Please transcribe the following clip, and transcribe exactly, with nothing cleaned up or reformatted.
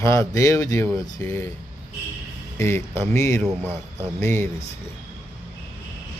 મહાદેવ જેવો છે, એ અમીરોમાં અમીર છે.